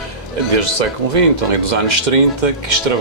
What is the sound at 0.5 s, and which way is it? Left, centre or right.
Speech, right.